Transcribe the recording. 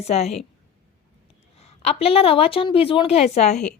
आहे. आपल्याला रवा छान भिजवून घ्यायचा आहे.